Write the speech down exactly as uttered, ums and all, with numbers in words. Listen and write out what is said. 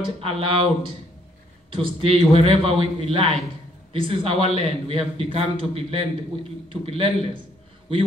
Allowed to stay wherever we like. This is our land. We have become to be land to be landless. We